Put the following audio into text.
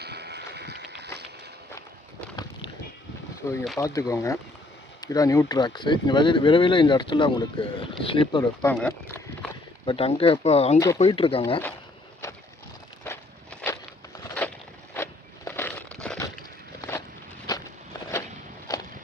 So இங்கே பார்த்துக்கோங்க, இதான் நியூ ட்ராக்ஸு. இந்த விரைவில் இந்த இடத்துல உங்களுக்கு ஸ்லீப்பர் வைப்பாங்க. பட் அங்கே இப்போ அங்கே போயிட்டுருக்காங்க.